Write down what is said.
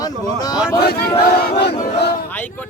High court.